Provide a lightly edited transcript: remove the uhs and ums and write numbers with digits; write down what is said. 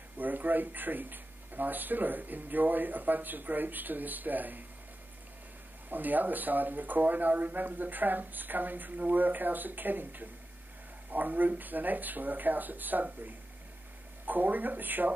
Were a great treat, and I still enjoy a bunch of grapes to this day. On the other side of the coin, I remember the tramps coming from the workhouse at Kennington, en route to the next workhouse at Sudbury, calling at the shop.